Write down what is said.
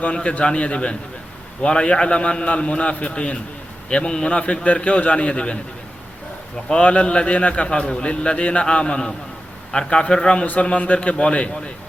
গণকে জানিয়ে দিবেন। ওয়ালা ইয়ালামান্নাল মুনাফিকিন, এবং মুনাফিকদেরকেও জানিয়ে দিবেন। ওয়াকালাল্লাযীনা কাফারু লিল্লাযীনা আমানু, আর কাফেররা মুসলমানদেরকে বলে।